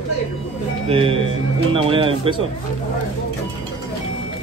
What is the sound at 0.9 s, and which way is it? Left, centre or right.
Speech, centre.